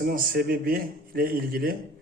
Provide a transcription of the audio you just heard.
Sebebi ile ilgili.